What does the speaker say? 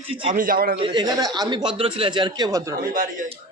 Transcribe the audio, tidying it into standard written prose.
আমি যাবো না তোদের। এখানে আমি ভদ্র ছেলে আছি, আর কে ভদ্র নেই?